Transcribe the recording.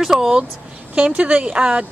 Old, came to the